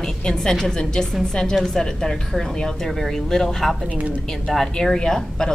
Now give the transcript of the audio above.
Incentives and disincentives that are currently out there, very little happening in that area, but a